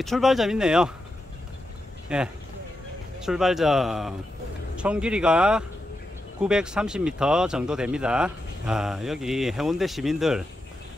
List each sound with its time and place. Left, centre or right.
0.0 s speech: centre
2.0 s speech: centre